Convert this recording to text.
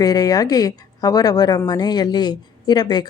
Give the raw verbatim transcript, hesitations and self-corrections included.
ಬೇರೆಯಾಗಿ ಅವರವರ ಮನೆಯಲ್ಲಿ ಇರಬೇಕು.